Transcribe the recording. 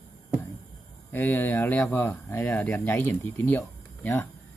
Đấy. Đây là level, đây là đèn nháy hiển thị tín hiệu nhá.